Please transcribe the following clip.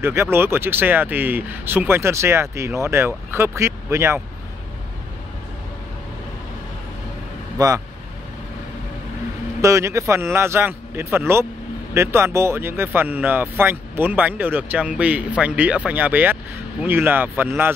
Được ghép lối của chiếc xe thì xung quanh thân xe thì nó đều khớp khít với nhau. Và từ những cái phần la răng đến phần lốp, đến toàn bộ những cái phần phanh, bốn bánh đều được trang bị phanh đĩa, phanh ABS cũng như là phần la.